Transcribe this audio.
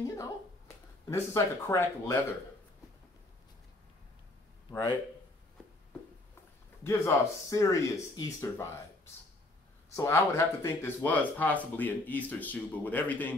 You know, and this is like a cracked leather, right? Gives off serious Easter vibes. So I would have to think this was possibly an Easter shoe, but with everything